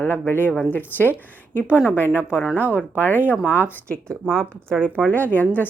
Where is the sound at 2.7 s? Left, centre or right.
Left.